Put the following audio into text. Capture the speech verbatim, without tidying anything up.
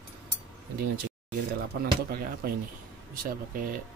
Jadi ngecekin T delapan atau pakai apa ini? Bisa pakai.